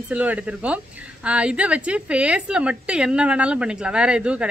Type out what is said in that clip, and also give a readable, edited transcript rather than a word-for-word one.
பென்சிலும் எடுத்திருக்கோம். இதை வச்சு ஃபேஸில் மட்டும் என்ன வேணாலும் பண்ணிக்கலாம், வேற எதுவும் கிடையாது.